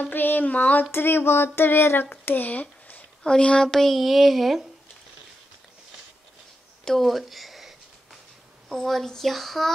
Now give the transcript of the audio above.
पे मात्रे वात्रे रखते हैं और यहाँ पे ये है तो, और यहाँ।